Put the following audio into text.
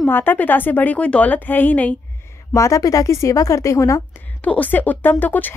माता पिता से बड़ी कोई दौलत है ही नहीं। माता पिता की सेवा करते हो ना तो उससे उत्तम तो कुछ।